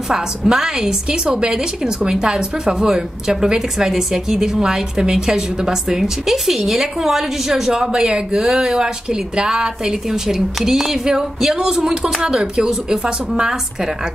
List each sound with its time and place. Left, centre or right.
0.1 s a woman's voice: centre